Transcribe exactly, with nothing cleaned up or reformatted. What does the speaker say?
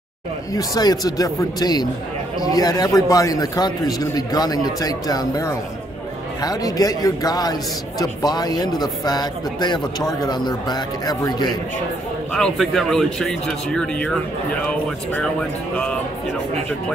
You say it's a different team, yet everybody in the country is gonna be gunning to take down Maryland. How do you get your guys to buy into the fact that they have a target on their back every game? I don't think that really changes year to year. You know, it's Maryland. Um, you know, we've been playing.